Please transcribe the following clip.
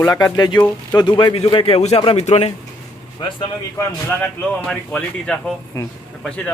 મુલાકાત લેજો. તો ધ્રુવભાઈ, બીજું કંઈ કહેવું છે આપણા મિત્રોને? બસ, તમે એકવાર મુલાકાત લો, અમારી ક્વોલિટી ચાખો, પછી.